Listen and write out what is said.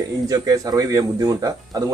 ഇഞ്ചൊക്കെ survive ചെയ്യാൻ ബുദ്ധിമുട്ടാണ്. അതും.